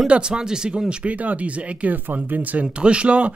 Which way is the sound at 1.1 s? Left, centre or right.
Right.